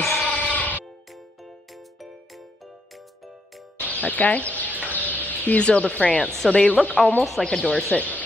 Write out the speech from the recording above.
That guy? He's Ile-de-France. So they look almost like a Dorset.